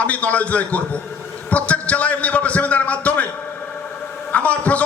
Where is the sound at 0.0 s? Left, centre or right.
Left.